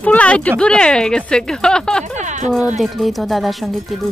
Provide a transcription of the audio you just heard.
পোলা একটু দূরে হয়ে গেছে। তো দেখলেই তো দাদার সঙ্গে কি।